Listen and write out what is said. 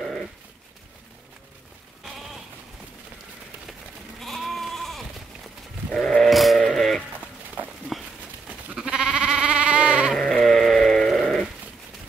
(no speech)